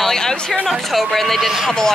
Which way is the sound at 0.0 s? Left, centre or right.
Centre.